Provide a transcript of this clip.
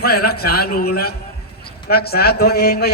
ค่อยรักษาดูแล้ว รักษาตัวเองก็